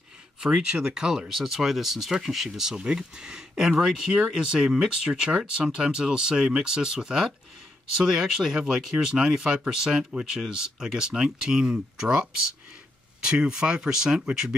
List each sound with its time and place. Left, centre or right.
0.4 s speech: centre
2.8 s speech: right